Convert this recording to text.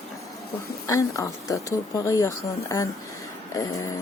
Baxın, ən altda, torpağa yaxın, ən